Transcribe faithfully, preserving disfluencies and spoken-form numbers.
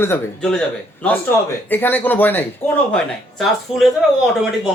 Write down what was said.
যাবে। জ্বলে যাবে, নষ্ট হবে। এখানে কোনো ভয় নাই? কোনো ভয় নাই, চার্জ ফুল হয়ে যাবে, ও অটোমেটিক।